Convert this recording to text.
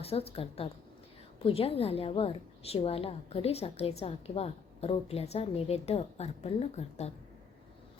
असंच करतात. पूजा झाल्यावर शिवाला खडीसाखरेचा किंवा रोटल्याचा नैवेद्य अर्पण करतात.